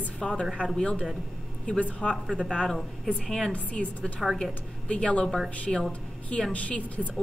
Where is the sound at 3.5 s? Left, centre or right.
Left.